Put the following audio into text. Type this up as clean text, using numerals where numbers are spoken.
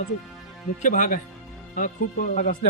जो मुख्य भाग आहे हा खूप भाग असल्या.